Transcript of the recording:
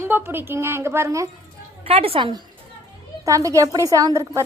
ரொம்ப பிடிக்குங்க. இங்கே பாருங்க, காட்டு சாமி, தம்பிக்கு எப்படி செவந்திருக்கு.